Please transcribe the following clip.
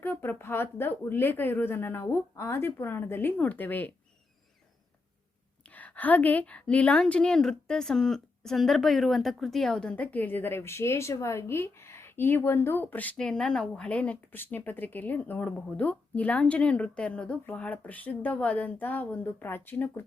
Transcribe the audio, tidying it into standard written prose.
ಪ್ರಪಾತದ ಉಲ್ಲೇಖ ಇರುವುದನ್ನು ನಾವು ಆದಿಪುರಾಣದಲ್ಲಿ ನೋಡ್ತೇವೆ. ಹಾಗೆ ನೀಲಾಂಜನೇಯ ನೃತ್ಯ ಸಂದರ್ಭ ಇರುವಂಥ ಕೃತಿ ಯಾವುದು ಅಂತ ಕೇಳಿದ್ದಾರೆ. ವಿಶೇಷವಾಗಿ ಈ ಒಂದು ಪ್ರಶ್ನೆಯನ್ನು ನಾವು ಹಳೆ ನೆಟ್ ಪ್ರಶ್ನೆ ಪತ್ರಿಕೆಯಲ್ಲಿ ನೋಡಬಹುದು. ನೀಲಾಂಜನೇಯ ನೃತ್ಯ ಅನ್ನೋದು ಬಹಳ ಪ್ರಸಿದ್ಧವಾದಂತಹ ಒಂದು ಪ್ರಾಚೀನ ಕೃತಿ.